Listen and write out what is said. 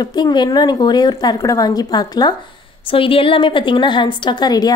Shipping வேணும்னா நீங்கள் ஒரே ஒரு பேர் கூட வாங்கி பார்க்கலாம். ஸோ இது எல்லாமே பார்த்தீங்கன்னா ஹேண்ட் ஸ்டாக்காக ரெடியாக.